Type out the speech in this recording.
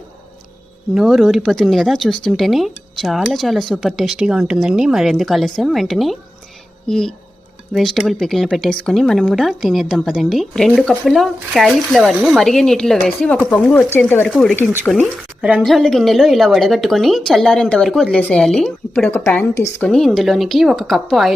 నోరు ఊరిపోతుంది కదా చూస్తుంటేనే, చాలా చాలా సూపర్ టేస్టీగా ఉంటుందండి. మరి ఎందుకు ఆలస్యం, వెంటనే ఈ వెజిటబుల్ పికిల్ని పెట్టేసుకుని మనం కూడా తినేద్దాం పదండి. 2 కప్పుల కాలీఫ్లవర్ను మరిగే నీటిలో వేసి ఒక పొంగు వచ్చేంత వరకు ఉడికించుకుని రంధ్రాల గిన్నెలో ఇలా వడగట్టుకొని చల్లారేంత వరకు వదిలేసేయాలి. ఇప్పుడు ఒక ప్యాన్ తీసుకుని ఇందులోనికి 1 కప్పు ఆయిల్.